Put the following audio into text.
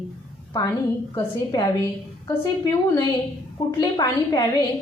पाणी कसे प्यावे, कसे पिऊ नये, कुठले पाणी प्यावे?